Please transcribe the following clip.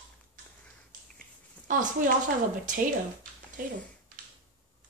Oh, sweet. I also have a potato. Potato.